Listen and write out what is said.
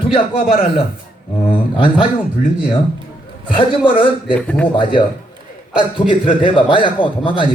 두 개 갖고 와봐라, 얼른. 안 사주면 불륜이에요. 사주면은 내 부모 맞아. 딱 두 개 들어대봐. 만약 갖고 도망가니.